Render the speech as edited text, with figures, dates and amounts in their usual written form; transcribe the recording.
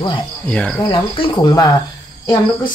Hải. Lo lắng kinh khủng mà em nó cứ.